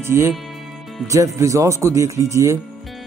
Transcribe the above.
Jeff Bezos को देख लीजिए।